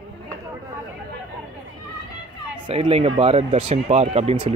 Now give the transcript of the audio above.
சைடில் இங்கே பாரத் தர்ஷன் பார்க் அப்படின்னு சொல்லி.